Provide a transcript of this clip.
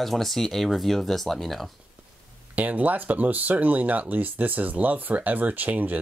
Guys want to see a review of this, let me know. And last but most certainly not least, this is Love Forever Changes.